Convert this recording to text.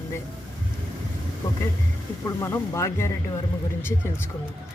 Okay, ఇప్పుడు మనం భాగ్యరెడ్డి వర్మ గురించి తెలుసుకుందాం.